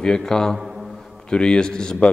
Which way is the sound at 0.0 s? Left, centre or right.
Centre.